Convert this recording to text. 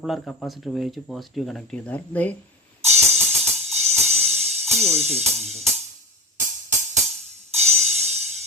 Capacitor ഉപയോഗിച്ച് positive connect ചെയ്താൽ ദേ ഈ വോയിസ് കിട്ടും നമുക്ക്.